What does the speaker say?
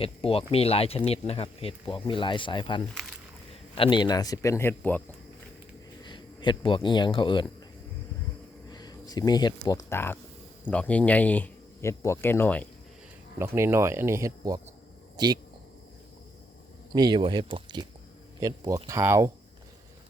ห็ดปวกมีหลายชนิดนะครับ เห็ดปวกมีหลายสายพันธุ์ อันนี้นะสิเป็นเห็ดปวก เห็ดปวกอีหยังเขาเอิ่น สิมีเห็ดปวกตาก ดอกใหญ่ๆเห็ดปวกแก่น้อย ดอกน้อยๆอันนี้เห็ดปวก จิก มีอยู่บ่เห็ดปวกจิก เห็ดปวกขาว